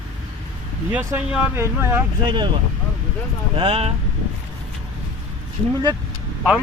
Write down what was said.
Yiyorsan ya abi elma ya, güzel elma. Abi güzel mi abi? He. Şimdi millet.